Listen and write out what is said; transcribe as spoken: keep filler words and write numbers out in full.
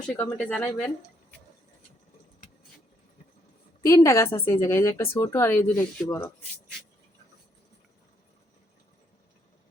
অবশ্যই কমেন্টে জানাইবেন। তিনটা গাছ আছে এই জায়গায়, এই যে একটা ছোট আর এই দুটো একটু বড়।